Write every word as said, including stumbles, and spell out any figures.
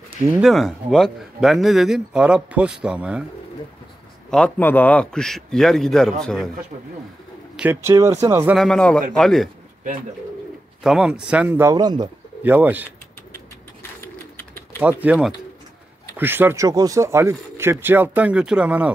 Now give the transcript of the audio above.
İndi mi? Bak ben ne dedim? Arap posta ama ya. Atma daha, kuş yer gider bu sefer. Kaçma biliyor musun? Kepçeyi versen azdan hemen al. Ali. Ben de. Tamam sen davran da yavaş. At yem at. Kuşlar çok olsa Ali kepçeyi alttan götür hemen al.